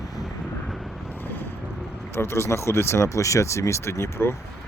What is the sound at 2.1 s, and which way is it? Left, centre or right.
Speech, left.